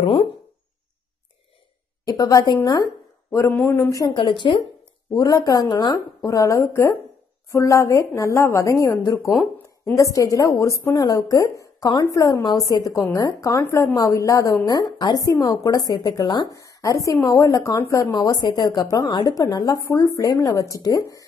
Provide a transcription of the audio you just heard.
வரும். இப்போ பார்த்தீங்கன்னா ஒரு 3 நிமிஷம் கழிச்சு உருளைக்கிழங்கெல்லாம் ஓரளவுக்கு ஃபுல்லாகவே நல்லா வதங்கி வந்திருக்கும். இந்த ஸ்டேஜில் ஒரு ஸ்பூன் அளவுக்கு கார்ன்ஃப்ளவர் மாவு சேர்த்துக்கோங்க. கார்ன்ஃப்ளவர் மாவு இல்லாதவங்க அரிசி மாவு கூட சேர்த்துக்கலாம். அரிசி மாவோ இல்லை கார்ன்ஃப்ளவர் மாவோ சேர்த்ததுக்கப்புறம் அடுப்பை நல்லா ஃபுல் ஃப்ளேமில் வச்சுட்டு